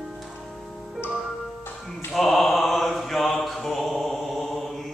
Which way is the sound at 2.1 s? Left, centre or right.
Centre.